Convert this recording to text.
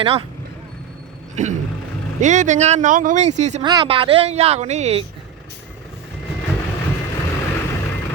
เนาะ อีแต่งานน้องเขาวิ่ง 45 บาทเองยากกว่านี้อีก